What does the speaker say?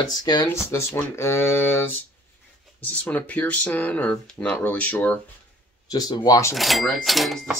Redskins. This one is this one a Pearson or not really sure? Just the Washington Redskins. This